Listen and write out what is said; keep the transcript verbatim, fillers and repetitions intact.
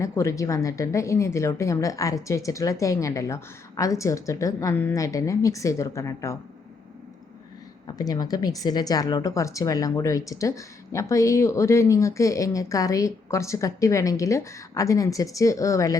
കുറുകി വന്നിട്ടുണ്ട്. ഇനി ഇതിലോട്ട് നമ്മൾ അരച്ച് വെച്ചിട്ടുള്ള തേങ്ങ ഉണ്ടല്ലോ, അത് ചേർത്തിട്ട് നന്നായിട്ട് തന്നെ മിക്സ് ചെയ്ത് കൊടുക്കണം കേട്ടോ. അപ്പം നമുക്ക് മിക്സിയിലെ ജാറിലോട്ട് കുറച്ച് വെള്ളം കൂടി ഒഴിച്ചിട്ട്, അപ്പോൾ ഈ ഒരു നിങ്ങൾക്ക് എങ്ങനെ കറി കുറച്ച് കട്ടി വേണമെങ്കിൽ അതിനനുസരിച്ച് വെള്ളം.